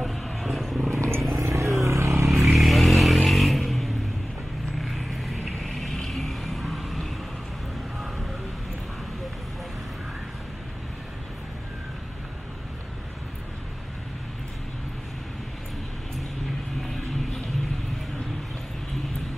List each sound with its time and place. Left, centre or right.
0.0 s roaring cats: centre
0.9 s vehicle: right
1.4 s vehicle: right
2.2 s vehicle: centre